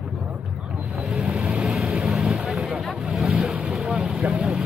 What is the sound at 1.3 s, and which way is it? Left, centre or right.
Vehicle, centre.